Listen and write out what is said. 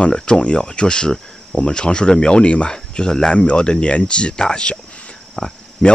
的重要，就是我们常说的苗龄嘛，就是蓝苗的年纪大小啊。苗。